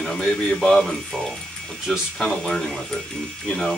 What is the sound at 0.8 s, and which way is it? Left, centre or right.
Speech, centre.